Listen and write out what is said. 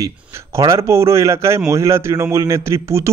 খড়ার পৌর এলাকায় মহিলা তৃণমূল নেত্রী পুতুল।